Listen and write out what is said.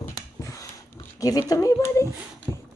Give it to me, buddy.